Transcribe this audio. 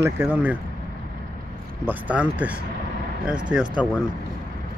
Le quedan, mira, bastantes. Este ya está bueno.